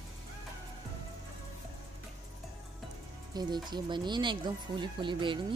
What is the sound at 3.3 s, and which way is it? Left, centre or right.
Speech, centre.